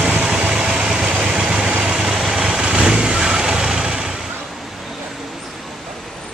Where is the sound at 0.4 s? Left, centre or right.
Right.